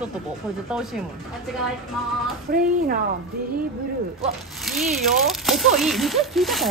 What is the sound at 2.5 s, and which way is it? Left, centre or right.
Speech, right.